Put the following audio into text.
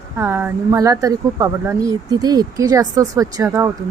आणि मला तरी खूप आवडलं आणि तिथे इतकी जास्त स्वच्छता होती.